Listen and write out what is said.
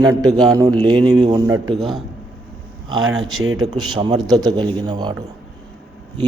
లేనట్టుగాను లేనివి ఉన్నట్టుగా ఆయన చేయుటకు సమర్థత కలిగిన వాడు.